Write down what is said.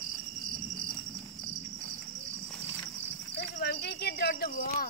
Subam tui khe dror domo.